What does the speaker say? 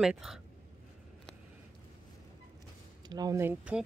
Mètres. Là, on a une pompe.